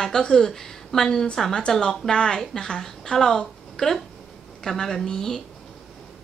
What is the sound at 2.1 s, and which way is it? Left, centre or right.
Speech, left.